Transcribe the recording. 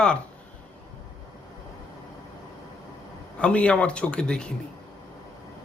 আমি আমার চোখে দেখিনি।